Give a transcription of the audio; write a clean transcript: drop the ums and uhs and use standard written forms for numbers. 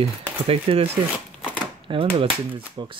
Protected, I see. I wonder what's in this box.